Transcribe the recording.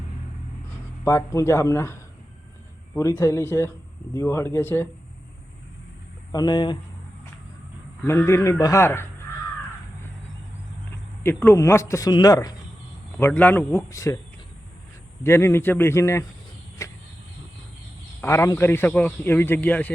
પાઠ પૂજા હમણાં પૂરી થયેલી છે, દીવો હળગે છે અને મંદિરની બહાર એટલું મસ્ત સુંદર વડલાનું વૃક્ષ છે, જેની નીચે બેસીને આરામ કરી શકો એવી જગ્યા છે.